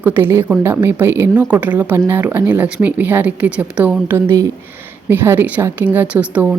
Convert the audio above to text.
తెలియకుండా మీపై ఎన్నో కుట్రలు పన్నారు అని లక్ష్మి విహారికి చెప్తూ ఉంటుంది. విహారి షాకింగ్గా చూస్తూ.